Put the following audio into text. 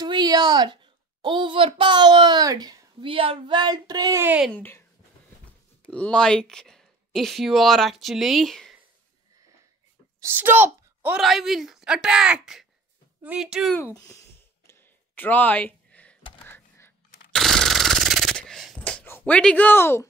We are overpowered. We are well trained. Like, if you are actually. Stop or I will attack. Me too. Try. Where'd he go?